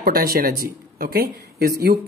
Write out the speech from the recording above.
Potential energy, okay, is U.